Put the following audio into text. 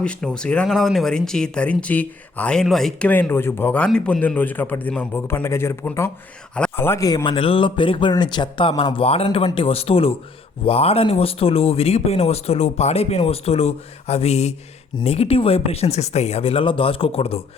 విష్ణువు శ్రీరంగనాథుని వరించి తరించి ఆయనలో ఐక్యమైన రోజు, భోగాన్ని పొందిన రోజు కాబట్టి మనం భోగి పండుగ జరుపుకుంటాం. అలాగే మన ఇళ్ళలో పెరిగిపోయిన చెత్త, మనం వాడనటువంటి వస్తువులు, వాడని వస్తువులు, విరిగిపోయిన వస్తువులు, పాడైపోయిన వస్తువులు అవి నెగిటివ్ వైబ్రేషన్స్ ఇస్తాయి. అవి ఇళ్ళల్లో దాచుకోకూడదు.